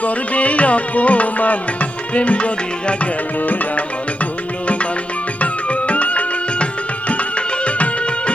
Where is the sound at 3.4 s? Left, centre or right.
Left.